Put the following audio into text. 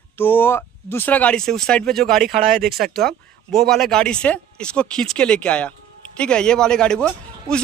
तो दूसरा गाड़ी से उस साइड पे जो गाड़ी खड़ा है देख सकते हो आप, वो वाले गाड़ी से इसको खींच के लेके आया, ठीक है। ये वाले गाड़ी को उस।